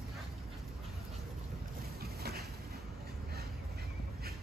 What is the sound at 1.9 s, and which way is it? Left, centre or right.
Vehicle, right.